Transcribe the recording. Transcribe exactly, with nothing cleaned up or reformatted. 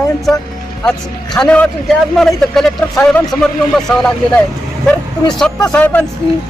यांचा आज खाण्या वाचून ते आज मला इथं कलेक्टर साहेबांसमोर येऊन बसावं लागलेलं आहे. तर तुम्ही स्वतः साहेबांनी.